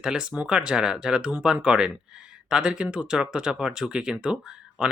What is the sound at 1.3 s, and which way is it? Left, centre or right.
Speech, right.